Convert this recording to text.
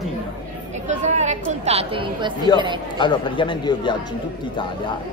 E cosa raccontate in queste dirette? Allora, praticamente io viaggio in tutta Italia.